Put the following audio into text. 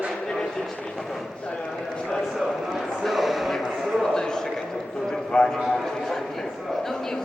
No to już czekaj, to No nie.